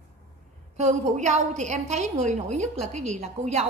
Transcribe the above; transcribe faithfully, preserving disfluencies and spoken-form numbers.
Thường phụ dâu thì em thấy người nổi nhất là cái gì? Là cô dâu.